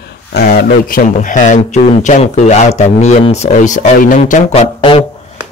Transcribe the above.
ដូចខ្ញុំបង្ហាញជូនអញ្ចឹង គឺឲ្យតែមានស្អុយស្អុយហ្នឹងអញ្ចឹង គាត់អូស។